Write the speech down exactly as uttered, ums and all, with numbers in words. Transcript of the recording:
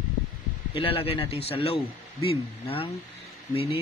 Ilalagay natin sa low beam ng mini.